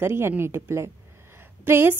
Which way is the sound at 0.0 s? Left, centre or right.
Right.